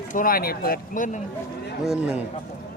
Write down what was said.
ตัวน้อยนี่เปิด11,000 11,000